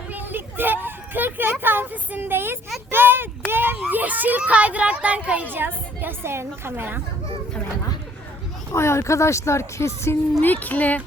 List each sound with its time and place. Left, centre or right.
0.1 s a sound: right
3.8 s speech: right
5.5 s a woman's voice: right
8.7 s speech: left
10.4 s speech: left